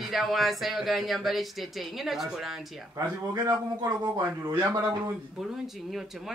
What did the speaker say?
Wansi ayagala nyambala ekiteeteeyi, ngenda kikola ntya? Kati bw'ogenda ku mukolo gw'okwanjula oyambala bulungi? Bulungi nnyo.